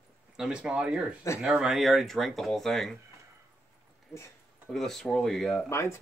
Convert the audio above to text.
Let me smell out of yours. Never mind, you already drank the whole thing. Look at the swirl you got. Mine.